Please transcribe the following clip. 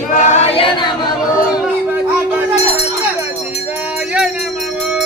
சிவாய நம. சிவாய நம.